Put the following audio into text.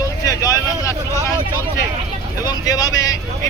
চলছে, জয় বাংলা স্লোগান চলছে এবং যেভাবে।